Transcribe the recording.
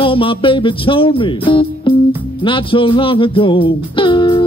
Oh, my baby told me not so long ago.